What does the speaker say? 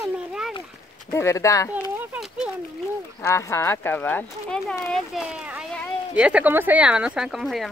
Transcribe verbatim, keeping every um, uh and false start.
Esmeralda. De verdad. Pero esa sí es menuda. Ajá, cabal. Esa es de allá. ¿Y este cómo se llama? No saben cómo se llama.